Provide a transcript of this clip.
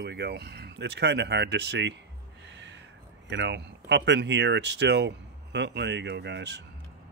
Here we go. It's kind of hard to see. You know, up in here it's still, oh, there you go, guys.